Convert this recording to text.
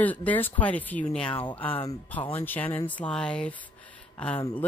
There's quite a few now. Paul and Shannon's Life,